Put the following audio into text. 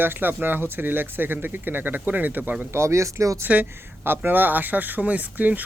আসলে আপনারা হচ্ছে রিল্যাক্সে এখান থেকে কেনাকাটা করে নিতে পারবেন। তো অবভিয়াসলি হচ্ছে আপনারা আসার সময় স্ক্রিন।